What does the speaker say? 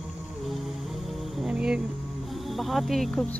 ये बहुत ही खूबसूरत।